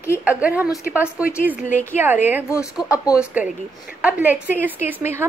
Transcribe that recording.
कि अगर हम उसके पास कोई चीज़ लेके आ रहे हैं वो उसको अपोज करेगी। अब let's say इस केस में हम